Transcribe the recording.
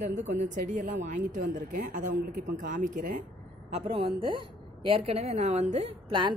இருந்து கொஞ்சம் செடியெல்லாம் வாங்கிட்டு வந்திருக்கேன். அதை உங்களுக்கு இப்போ காமிக்கிறேன். அப்புறம் வந்து ஏற்கனவே நான் வந்து பிளான்.